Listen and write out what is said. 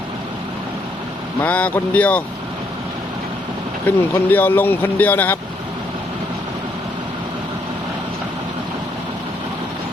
มาคนเดียว ขึ้นคนเดียวลงคนเดียวนะครับ